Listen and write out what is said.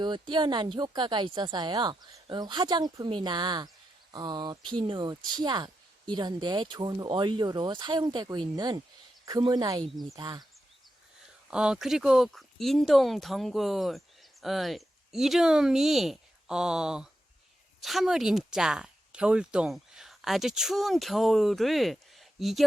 뛰어난 효과가 있어서요. 화장품이나 비누, 치약 이런 데 좋은 원료로 사용되고 있는 금은화입니다. 그리고 인동 덩굴 이름이 참을인자 겨울동, 아주 추운 겨울을 이겨.